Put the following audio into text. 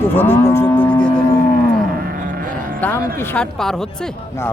65 দিয়ে দেবো। দাম কি 60 পার হচ্ছে? না।